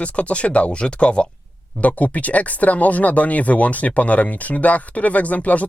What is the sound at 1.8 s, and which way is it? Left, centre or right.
Speech, left.